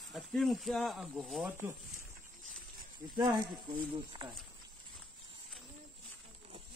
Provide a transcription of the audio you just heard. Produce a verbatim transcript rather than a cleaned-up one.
Ating cha ago ho chu. Ita hi ki koi lut ta.